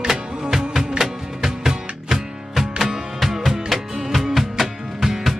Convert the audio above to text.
(no speech)